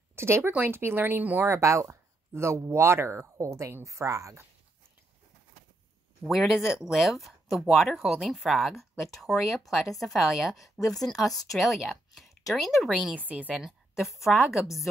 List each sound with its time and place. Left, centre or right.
0.1 s speech: right
1.5 s speech: right
6.2 s speech: centre
10.9 s speech: centre
13.1 s a woman's voice: right
13.6 s speech: centre